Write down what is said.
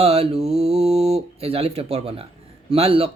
এই আলিফটা পড়ব না। মাল।